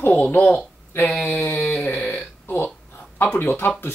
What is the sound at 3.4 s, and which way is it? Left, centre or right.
Speech, left.